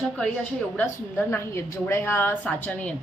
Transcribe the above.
कळी अशा एवढ्या सुंदर नाही आहेत जेवढ्या ह्या साच्याने आहेत.